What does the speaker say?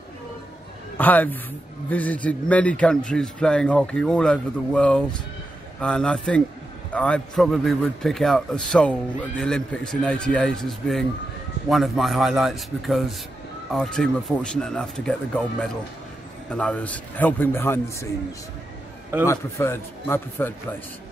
I've visited many countries playing hockey all over the world, and I think I probably would pick out a Seoul at the Olympics in '88 as being one of my highlights, because our team were fortunate enough to get the gold medal and I was helping behind the scenes. My preferred place.